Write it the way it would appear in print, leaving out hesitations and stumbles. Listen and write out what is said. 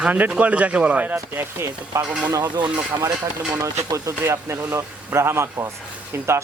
100 quality যাকে বলা হয়। দেখে তো পাগল মনে হবে, অন্য খামারে থাকলে মনে হয়তো কইতো যে আপনার হলো ব্রাহ্মা ক্রস, কিন্তু।